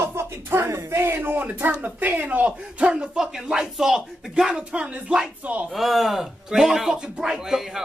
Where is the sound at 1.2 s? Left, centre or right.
Right; by 4.5 s centre.